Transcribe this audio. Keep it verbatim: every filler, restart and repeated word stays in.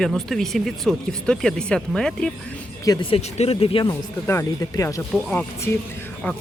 дев'яносто вісім відсотків, сто п'ятдесят метрів, п'ятдесят чотири дев'яносто. Далі йде пряжа по акції.